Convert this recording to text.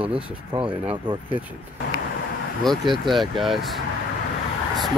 This is probably an outdoor kitchen. Look at that, guys.